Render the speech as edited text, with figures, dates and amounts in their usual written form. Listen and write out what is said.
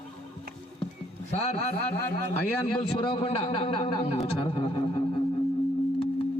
Sir Ayyan bull Uravakonda.